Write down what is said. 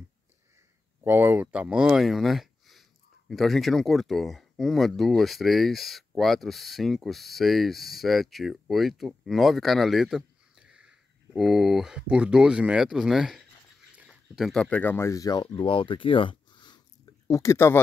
Qual é o tamanho, né? Então a gente não cortou. 1, 2, 3, 4, 5, 6, 7, 8, 9 canaletas por 12 metros, né? Vou tentar pegar mais do alto aqui, ó. O que tá